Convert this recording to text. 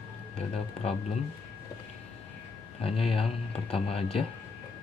Tidak ada problem. Hanya yang pertama aja.